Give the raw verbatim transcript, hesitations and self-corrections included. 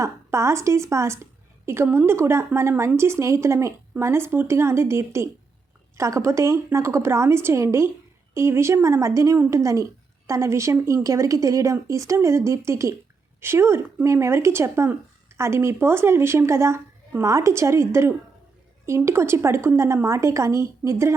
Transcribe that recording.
Past is past. ఇక ముందు కూడా మన మంచి స్నేహితులమే మనస్ఫూర్తిగా అంది దీప్తి. కాకపోతే నాకు ఒక ప్రామిస్ చేయండి, ఈ విషయం మన మధ్యనే ఉంటుందని. తన విషయం ఇంకెవరికి తెలియడం ఇష్టం లేదు దీప్తికి. ష్యూర్, మేమెవరికి చెప్పం, అది మీ పర్సనల్ విషయం కదా మాటిచ్చారు ఇద్దరు. ఇంటికొచ్చి పడుకుందన్న మాటే కానీ నిద్ర.